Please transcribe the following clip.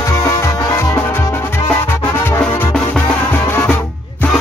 (no speech)